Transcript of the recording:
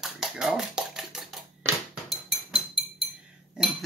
There we go. And